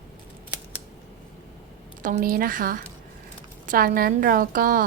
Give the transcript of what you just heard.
ตรงนี้นะคะ จากนั้นเราก็